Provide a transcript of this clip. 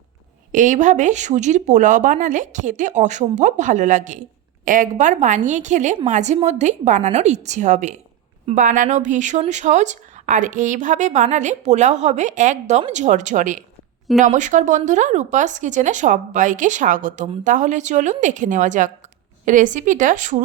এইভাবে সুজির পোলাও বানালে খেতে অসম্ভব ভালো লাগে। একবার বানিয়ে খেলে মাঝে মধ্যেই বানানোর ইচ্ছে হবে। বানানো ভীষণ সহজ, আর এইভাবে বানালে পোলাও হবে একদম ঝরঝরে। নমস্কার বন্ধুরা, রূপাস কিচেনে সবাইকে স্বাগতম। তাহলে চলুন দেখে নেওয়া যাক রেসিপিটা। শুরু।